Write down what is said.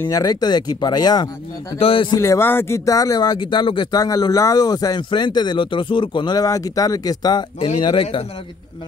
Línea recta de aquí para allá. Entonces, si le vas a quitar, le vas a quitar lo que están a los lados, o sea, enfrente del otro surco. No le vas a quitar el que está en línea recta.